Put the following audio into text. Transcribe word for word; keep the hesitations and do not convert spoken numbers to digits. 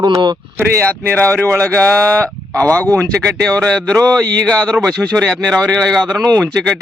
Free ಯಾತ್ ನೀರಾವರಿ ಒಳಗ ಅವಾಗೂ ಹುಂಚಿಕಟ್ಟಿ ಅವ್ರ ಇದ್ರು, ಈಗ ಆದ್ರೂ ಬಸವೇಶ್ವರ ಯಾತ್ ನೀರಾವರಿ ಒಳಗಾದ್ರೂ ಹುಂಚಿಕಟ್ಟಿ.